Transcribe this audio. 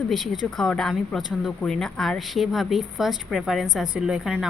বেশি কিছু খাওয়াটা আমি পছন্দ করি না। আর সেভাবেই ফার্স্ট প্রেফারেন্স আসছিল এখানে।